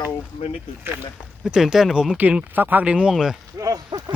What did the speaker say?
เราไม่ตื่นเต้นนะ ไม่ตื่นเต้นผมกินสักพักเดียวง่วงเลย